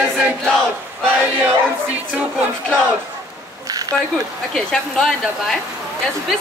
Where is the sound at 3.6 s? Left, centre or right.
Right.